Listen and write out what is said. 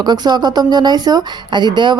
স্বাগতম জনাইছোঁ। আজি দেওবাৰ।